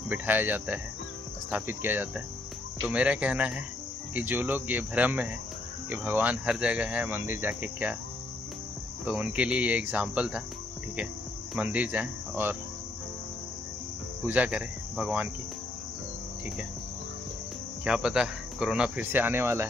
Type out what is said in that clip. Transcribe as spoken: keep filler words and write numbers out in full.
बिठाया जाता है, स्थापित किया जाता है। तो मेरा कहना है कि जो लोग ये भ्रम में है कि भगवान हर जगह है, मंदिर जाके क्या, तो उनके लिए ये एग्जाम्पल था, ठीक है। मंदिर जाएं और पूजा करें भगवान की, ठीक है। क्या पता कोरोना फिर से आने वाला है।